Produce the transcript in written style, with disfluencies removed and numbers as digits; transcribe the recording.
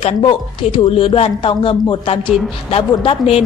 Cán bộ, thủy thủ lữ đoàn tàu ngầm 189 đã vun đắp nên.